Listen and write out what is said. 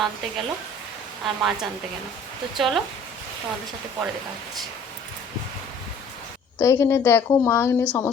আনতে গেল আর মাছ আনতে গেল। তো চলো তোমাদের সাথে পরে দেখা হচ্ছে। তো এখানে দেখো মা এখানে সমস্ত।